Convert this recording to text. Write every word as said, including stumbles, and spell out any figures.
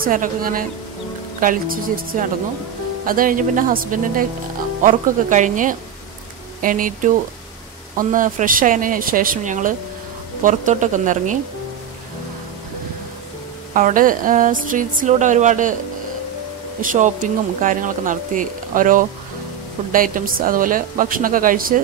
നേരമൊക്കെ ഇങ്ങനെ കളിച്ച് ചിരിച്ച് നടന്നു. അത് കഴിഞ്ഞ് പിന്നെ ഹസ്ബൻഡിന്റെ ഉറക്കമൊക്കെ കഴിഞ്ഞ് എണീറ്റു ഒന്ന് ഫ്രഷ് ആയതിനു ശേഷം ഞങ്ങൾ പുറത്തോട്ടൊക്കെ ഒന്നിറങ്ങി. അവിടെ സ്ട്രീറ്റ്സിലൂടെ ഒരുപാട് ഷോപ്പിങ്ങും കാര്യങ്ങളൊക്കെ നടത്തി, ഓരോ ഫുഡ് ഐറ്റംസ് അതുപോലെ ഭക്ഷണമൊക്കെ കഴിച്ച്.